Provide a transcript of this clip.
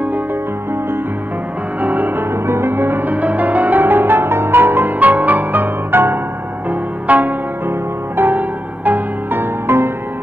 (no speech)